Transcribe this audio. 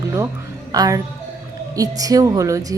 আর ইচ্ছেও হলো যে।